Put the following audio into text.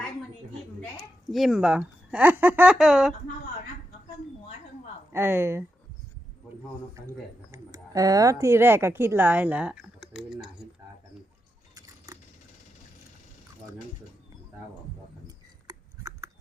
มันนี่ยิ้มเด้ ยิ้มบ่ เอามาเว้านะ เอาทั้งหัวทั้งเว้า เออ คนเฮาเนาะ ไปที่แรกก็ธรรมดา เออ ที่แรกก็คิดหลายแหละ ก็ไปเห็นหน้าเห็นตากัน เว้าหยังก็น้ำตาออกต่อกัน